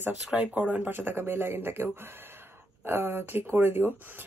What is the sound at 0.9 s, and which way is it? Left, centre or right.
Speech, right.